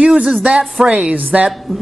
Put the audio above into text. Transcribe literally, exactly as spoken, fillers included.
Uses that phrase, that.